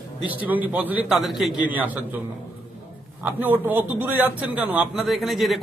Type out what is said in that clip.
দৃষ্টিভঙ্গি পজিটিভ, তাদেরকে এগিয়ে নিয়ে আসার জন্য। আপনি অত দূরে যাচ্ছেন কেন? আপনাদের এখানে যে